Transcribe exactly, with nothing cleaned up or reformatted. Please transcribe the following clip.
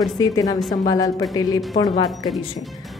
પડશે તેના વિશે અંબાલાલ પટેલે પણ વાત કરી છે.